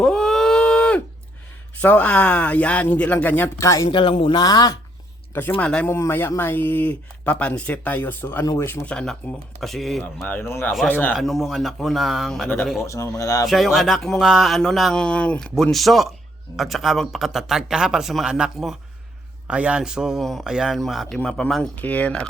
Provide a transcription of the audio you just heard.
So, yan, hindi lang ganyan. Kain ka lang muna, ha? Kasi malay mo mamaya may papansit tayo. So, ano wish mo sa anak mo? Kasi Maayo naman lawas, siya yung ano mo, anak mo ng ano Magadako sa mga siya yung anak mo nga ano ng bunso. At saka magpakatatag ka ha para sa mga anak mo. Ayan, so ayan mga aking mga pamangkin.